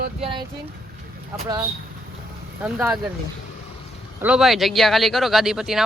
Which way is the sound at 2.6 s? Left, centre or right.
Centre.